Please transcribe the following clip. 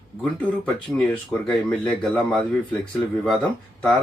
గుంటూరు పశ్చిమ నియోజకవర్గ ఎమ్మెల్యే గల్లా మాధవి ఫ్లెక్సీల వివాదం.